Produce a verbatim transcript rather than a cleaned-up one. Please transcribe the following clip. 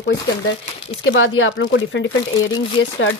को इसके अंदर। इसके बाद ये आप लोगों को different different earrings, ये स्टड।